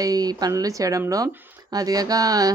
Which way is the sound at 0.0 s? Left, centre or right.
Right.